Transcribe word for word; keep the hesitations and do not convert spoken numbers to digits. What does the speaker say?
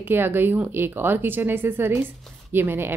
लेके आ गई हूँ एक और किचन एसेसरीज़। ये मैंने।